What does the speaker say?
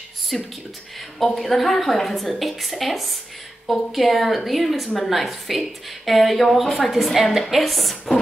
Super cute. Och den här har jag faktiskt i XS. Och det är ju liksom en nice fit. Jag har faktiskt en S på.